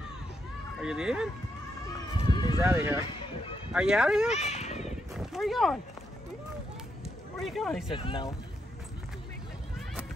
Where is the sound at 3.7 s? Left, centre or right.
Centre.